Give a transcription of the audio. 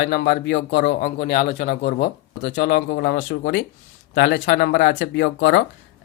6 নম্বর বিয়োগ করো অঙ্ক নিয়ে আলোচনা করব। তো চলো অঙ্কগুলো আমরা শুরু করি। তাহলে 6 নম্বরে আছে বিয়োগ করো।